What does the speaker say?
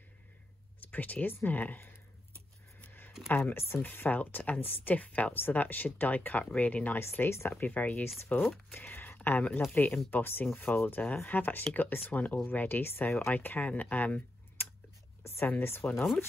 It's pretty, isn't it? Some felt and stiff felt, so that should die cut really nicely, so that'd be very useful. Lovely embossing folder. I have actually got this one already, so I can send this one on, which